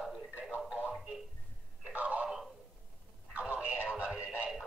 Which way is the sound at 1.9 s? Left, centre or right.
Right.